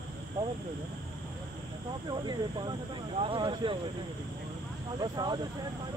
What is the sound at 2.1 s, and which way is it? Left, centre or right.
Speech, centre.